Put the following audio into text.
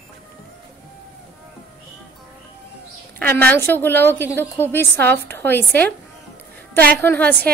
আর মাংসগুলোও কিন্তু খুবই সফট হয়েছে। তো এখন হচ্ছে